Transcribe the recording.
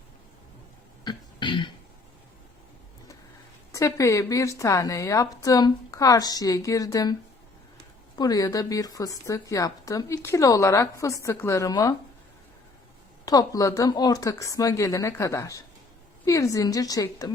Tepeye bir tane yaptım. Karşıya girdim. Buraya da bir fıstık yaptım. İkili olarak fıstıklarımı topladım orta kısma gelene kadar. Bir zincir çektim.